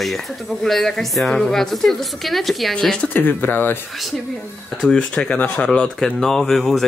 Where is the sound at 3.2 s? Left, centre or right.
Left.